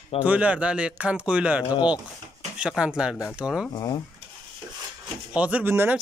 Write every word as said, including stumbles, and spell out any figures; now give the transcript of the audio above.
To'ylarda haligi qand qo'yilardi, oq. O'sha qandlardan, to'g'rimi? Ha. Hozir bundan ham.